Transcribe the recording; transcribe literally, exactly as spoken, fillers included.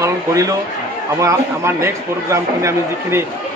পালন কৰিলোঁ। আমাৰ আমাৰ নেক্সট প্ৰগ্ৰামখিনি আমি যিখিনি।